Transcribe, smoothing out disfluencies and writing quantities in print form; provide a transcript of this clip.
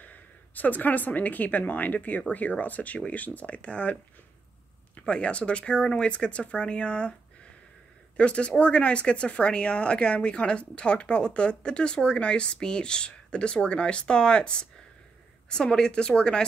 So it's kind of something to keep in mind if you ever hear about situations like that. But yeah, so there's paranoid schizophrenia. There's disorganized schizophrenia. Again, we kind of talked about with the disorganized speech, the disorganized thoughts. Somebody with disorganized